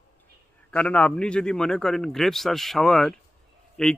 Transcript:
কারণ আপনি যদি মনে করেন গ্রেপস আর সাওয়ার এই